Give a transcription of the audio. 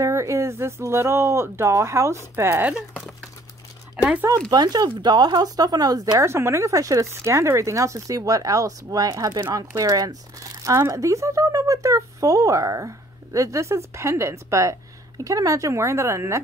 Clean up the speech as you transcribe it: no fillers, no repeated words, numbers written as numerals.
There is this little dollhouse bed. And I saw a bunch of dollhouse stuff when I was there, so I'm wondering if I should have scanned everything else to see what else might have been on clearance. These, I don't know what they're for. This is pendants, but I can't imagine wearing that on a